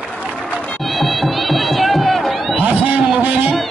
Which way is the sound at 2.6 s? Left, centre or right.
Right.